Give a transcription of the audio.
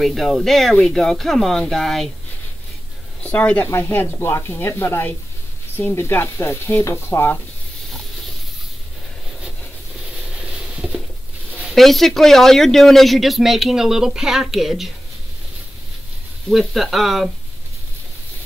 We go. There we go. Come on, guy. Sorry that my head's blocking it, but I seem to got the tablecloth. Basically, all you're doing is you're just making a little package with the